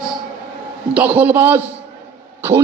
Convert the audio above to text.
দখলবাজ।